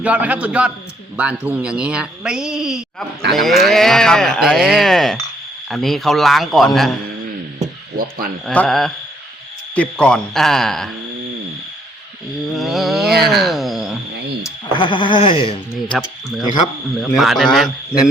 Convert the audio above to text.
ยอดไหมครับสุดยอด บ้านทุ่งอย่างนี้ฮะ นี่ครับ ตาม นี่ ตำรา ครับ เอ้ยอันนี้เขาล้างก่อนนะ อวบก่อน เออ เก็บก่อน เนี่ย ไง นี่ครับ นี่ครับ เนื้อปลาแน่น เนื้อปลา